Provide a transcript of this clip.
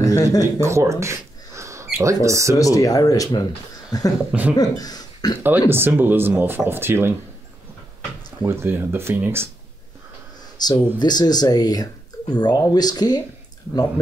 Really big cork. I like the symbol. Thirsty Irishman. I like the symbolism of Teeling with the phoenix. So this is a raw whiskey, not